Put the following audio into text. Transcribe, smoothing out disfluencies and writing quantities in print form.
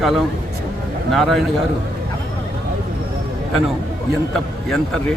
కాలం నారాయణ గారు తను ఎంత రేట్.